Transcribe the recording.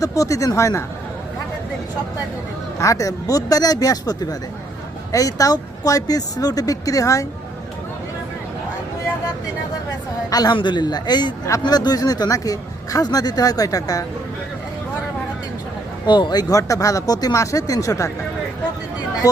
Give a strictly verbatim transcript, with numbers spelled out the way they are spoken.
তো প্রতিদিন হয় না, হাটে বুধবারে আর বৃহস্পতিবারে। এই তাও কয় পিস রুটি বিক্রি হয়? আলহামদুলিল্লাহ। এই আপনারা দুইজনই তো নাকি? খাজনা দিতে হয় কয় টাকা? ও, এই ঘরটা ভাড়া প্রতি মাসে তিনশো টাকা।